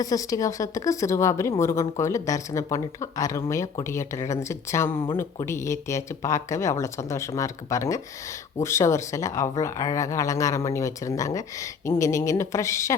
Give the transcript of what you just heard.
சஷ்டி கவசத்துக்கு சிறுவாபுரி முருகன் கோயிலில் தரிசனம் பண்ணிட்டோம். அருமையாக கொடியேற்றம் நடந்துச்சு. ஜம்முன்னு கொடி ஏற்றியாச்சு. பார்க்கவே அவ்வளோ சந்தோஷமாக இருக்குது பாருங்கள். உற்சவர் சிலை அவ்வளோ அழகாக அலங்காரம் பண்ணி வச்சுருந்தாங்க. இங்கே நீங்கள் இன்னும் ஃப்ரெஷ்ஷாக.